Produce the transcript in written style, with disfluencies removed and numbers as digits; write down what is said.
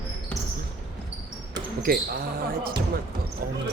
오케이. 아, 엣지 조금만.